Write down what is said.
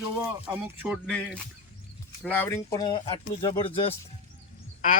જુઓ, અમુક છોડને ફ્લાવરિંગ પણ આટલું જબરજસ્ત. આ.